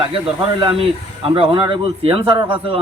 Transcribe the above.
লাগে। দরকার হইলে আমরা অনারেবল সিএম স্যারের কাছেও।